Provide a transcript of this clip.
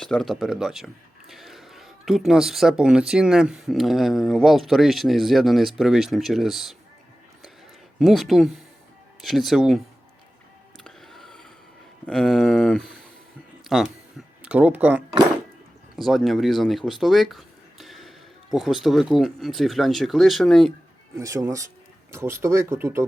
Четверта передача. Тут у нас все повноцінне. Вал вторичний з'єднаний з первичним через муфту шліцеву. Коробка, задня врізаний хвостовик. По хвостовику цей флянчик лишений. Ось у нас хвостовик, отут.